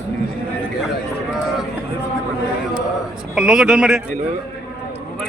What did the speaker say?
ಸ್ವಲ್ಪ logo down ಮಾಡಿ.